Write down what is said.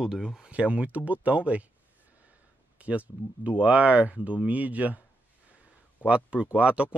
Tudo, viu? Que é muito botão, velho. Aqui do ar, do mídia, 4x4. Olha.